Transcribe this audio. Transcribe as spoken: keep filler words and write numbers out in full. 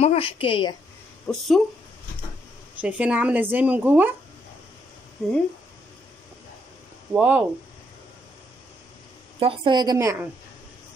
حكاية. بصوا شايفينها عامله إزاي من جوه. واو تحفة يا جماعة.